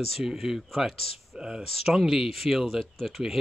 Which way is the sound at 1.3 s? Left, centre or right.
Centre.